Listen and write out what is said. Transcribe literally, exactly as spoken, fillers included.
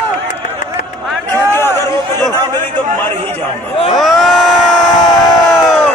क्योंकि अगर वो मुझे ना मिली तो मर ही जाऊंगा।